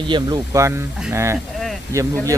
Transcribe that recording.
เยี่ยมลูกก่อนนะ เยี่ยมลูกเยี่ยม